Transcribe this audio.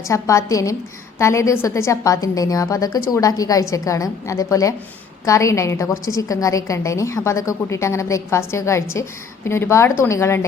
ചപ്പാത്തിനും തലേ ദിവസത്തെ ചപ്പാത്തി ഉണ്ടായിന്. അപ്പോൾ അതൊക്കെ ചൂടാക്കി കഴിച്ചേക്കാണ്. അതേപോലെ കറി ഉണ്ടായിന് കേട്ടോ, കുറച്ച് ചിക്കൻ കറിയൊക്കെ ഉണ്ടായിന്. അപ്പോൾ അതൊക്കെ കൂട്ടിയിട്ട് അങ്ങനെ ബ്രേക്ക്ഫാസ്റ്റ് ഒക്കെ കഴിച്ച്. പിന്നെ ഒരുപാട് തുണികളുണ്ട്.